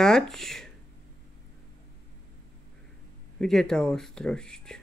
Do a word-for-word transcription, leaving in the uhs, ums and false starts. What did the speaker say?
Gdzie ta ostrość?